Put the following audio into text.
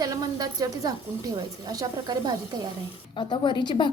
त्याला मंद आचेवरती झाकून ठेवायचं. अशा प्रकारे भाजी तयार आहे. आता वरीची भाकरी.